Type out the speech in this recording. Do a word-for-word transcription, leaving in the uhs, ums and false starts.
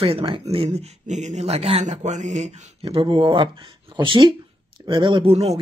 Ni ni ni la gana qua ni proprio così, bella buono.